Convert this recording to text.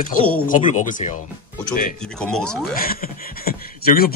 다들 겁을 먹으세요. 네. 저는 이미 겁먹었어요. 예. 이제 여기서.